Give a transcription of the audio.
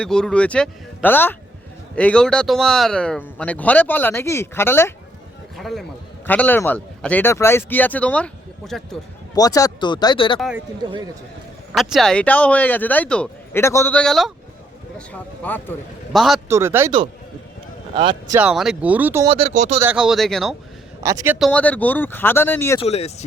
গরু রয়েছে। দাদা, এই গরুটা তোমার মানে ঘরে পালা নাকি খাটালে? খাটালের মাল। খাটালের মাল। আচ্ছা, এটার প্রাইস কি আছে তোমার? 75। 75, তাই তো? এটা এই তিনটে হয়ে গেছে। আচ্ছা, এটাও হয়ে গেছে, তাই তো? এটা কততে গেল? এটা 72-এ। 72-এ, তাই তো? আচ্ছা, মানে গরু তোমাদের কত দেখাবো দেখে নাও। আজকে তোমাদের গরুর খাদানে নিয়ে চলে এসেছি।